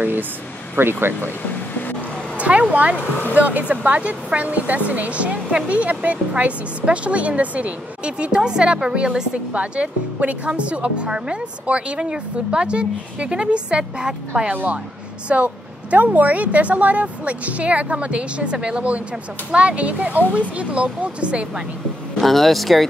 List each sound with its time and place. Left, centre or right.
0.7 s speech: right
2.3 s a sound: right
2.7 s a woman's voice: right
3.0 s speech: left
3.3 s a woman's voice: right
14.5 s a woman's voice: right
22.2 s speech: centre